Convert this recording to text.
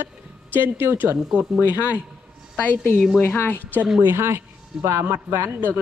Trên tiêu chuẩn cột 12, tay tì 12, chân 12 và mặt ván được.